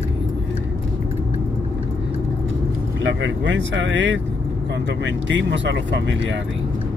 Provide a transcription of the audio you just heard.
La vergüenza es cuando mentimos a los familiares.